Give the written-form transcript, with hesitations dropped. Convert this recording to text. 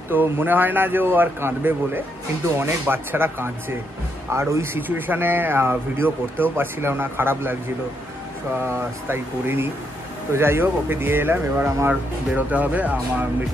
তো মনে হয় না যে ও আর কাঁদবে বলে, কিন্তু অনেক বাচ্চারা কাঁদছে। আর ওই সিচুয়েশানে ভিডিও করতেও পারছিলাম না, খারাপ লাগছিল, তাই করিনি। তো যাই হোক, ওকে দিয়ে এলাম। এবার আমার বেরোতে হবে, আমার।